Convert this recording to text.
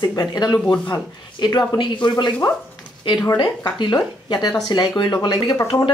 Bend এডালো বহুত ভাল। এইটো আপুনি কি কৰিব লাগিব, এই ধৰণে কাটি লৈ ইয়াতে এটা চিলাই কৰি ল'ব লাগিব। প্ৰথমতে।